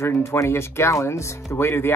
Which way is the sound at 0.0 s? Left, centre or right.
Left.